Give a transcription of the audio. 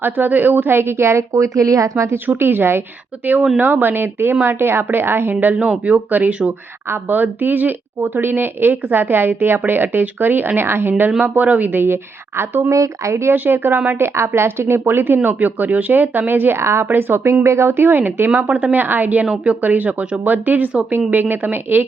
અથવા તો એવું થાય કે ક્યારેક કોઈ થેલી હાથમાંથી છૂટી જાય, તો તેવું ન બને તે માટે આપણે આ હેન્ડલનો ઉપયોગ કરીશું. આ બધી જ કોથળીને એક સાથે આ રીતે આપણે અટેચ કરી અને આ હેન્ડલમાં પરોવી દઈએ. આ તો મેં એક આઈડિયા શેર કરવા માટે આ પ્લાસ્ટિકની પોલિથીનનો ઉપયોગ કર્યો છે. તમે જે આ આપણે શોપિંગ બેગ આવતી હોય ને, તેમાં પણ તમે આ આઈડિયાનો ઉપયોગ કરી શકો છો. બધી જ શોપિંગ બેગને તમે એક